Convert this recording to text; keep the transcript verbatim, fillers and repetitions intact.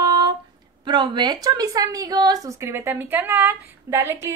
Provecho, mis amigos. Suscríbete a mi canal, dale click.